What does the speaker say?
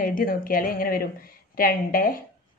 എഴുതി നോക്കിയാൽ എങ്ങനെ വരും? 2.